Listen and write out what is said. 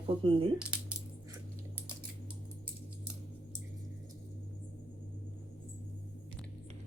అయిపోతుంది.